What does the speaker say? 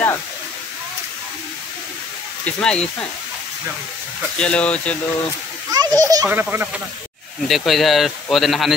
किसमें आएगी इसमें? चलो चलो, पकड़ना पकड़ना पकड़ना। देखो इधर वो नहाने।